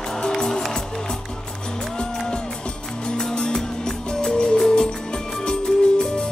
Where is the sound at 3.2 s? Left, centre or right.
Centre.